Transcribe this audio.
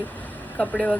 कपडे.